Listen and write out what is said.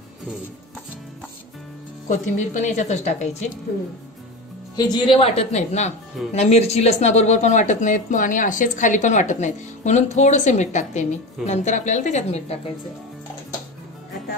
कोथिंबीर पण याच्यातच टाकायची. हे जिरे वाटत नाहीत ना, ना मिरची लसणाबरोबर पण वाटत नाहीत आणि असेच खाली पण वाटत नाहीत, म्हणून थोडंसं मीठ टाकते मी. नंतर आपल्याला त्याच्यात मीठ टाकायचं. आता.